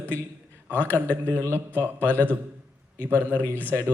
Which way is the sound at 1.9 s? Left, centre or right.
Left.